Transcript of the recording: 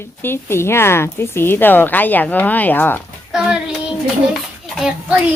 Tib xim ha, tib xim rau qab yam nkaus yom.